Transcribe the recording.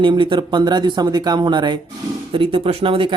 नेमली तर 15 दिवसामध्ये काम होणार आहे. तर इथे प्रश्नामध्ये काय?